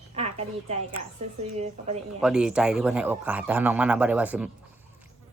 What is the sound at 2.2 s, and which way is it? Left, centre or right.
A man's voice, centre.